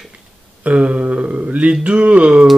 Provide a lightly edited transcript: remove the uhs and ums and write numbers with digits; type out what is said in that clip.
Les deux